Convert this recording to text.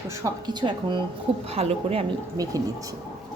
তো সব কিছু এখন খুব ভালো করে আমি মেখে নিচ্ছি।